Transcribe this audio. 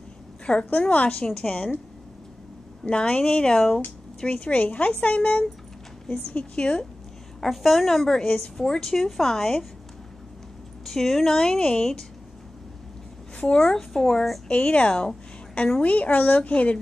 Kirkland, Washington, 98033. Hi, Simon. Is he cute? Our phone number is 425-298-4480, and we are located